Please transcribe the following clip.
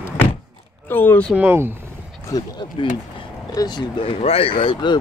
Throw in some more. Cause that bitch, that shit ain't right right there.